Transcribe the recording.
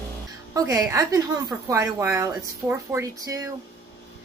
Okay, I've been home for quite a while. It's 4:42.